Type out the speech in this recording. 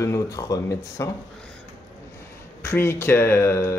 Notre médecin, puis qui est